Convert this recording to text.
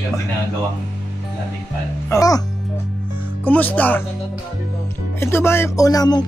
Yung ginagawang landing pad. Oh, kumusta? Ito ba yung una mong